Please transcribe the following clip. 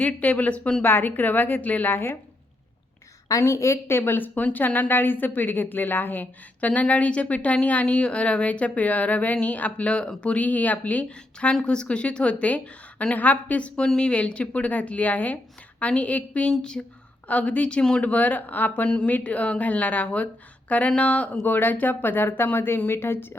1.5 tablespoon बारीक रवा घेतलेला आहे आणि 1 टेबलस्पून चणा डाळीचं पीठ घेतलेलं आहे. चणा डाळीच्या पिठाने आणि रव्याने आपलं पुरी ही आपली छान खुसखुशीत होते. आणि हाफ टीस्पून मी वेलची पूड घातली आहे आणि 1 पिंच अगदी चिमूटभर आपण मीठ घालणार आहोत, कारण गोडाच्या पदार्थामध्ये मिठाची.